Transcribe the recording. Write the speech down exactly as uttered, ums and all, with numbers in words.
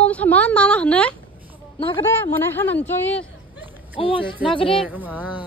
Sama nana hne nagre mane hanan joy o nagre.